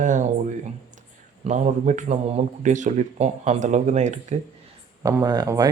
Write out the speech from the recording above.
ஒரு 400 மீட்டர் நம்ம முன்கூட்டியே சொல்லியிருப்போம், அந்த அளவுக்கு தான் இருக்குது. நம்ம.